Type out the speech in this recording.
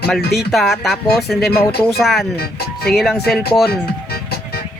Maldita, tapos hindi mautusan. Sige lang cellphone.